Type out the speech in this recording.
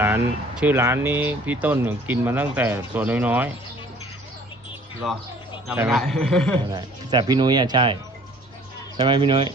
ร้านชื่อร้านนี้พี่ต้นกินมาตั้งแต่ตัวน้อย รอจำไม่ได้ ๆใช่ไหมแต่พี่นุ้ยอ่ะใช่ ใช่ไหมพี่นุ้ย?